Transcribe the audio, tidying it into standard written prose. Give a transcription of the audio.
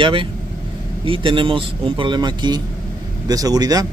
Llave y tenemos un problema aquí de seguridad.